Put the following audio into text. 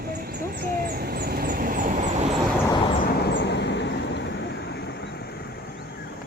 Marinduque.